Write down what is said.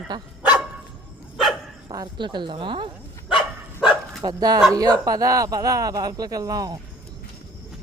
పార్క్లోకి వెళ్దామా? పద్దా రియో, పద పద, పార్క్లోకి వెళ్దాం.